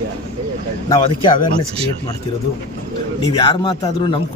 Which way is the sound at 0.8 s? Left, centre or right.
Centre.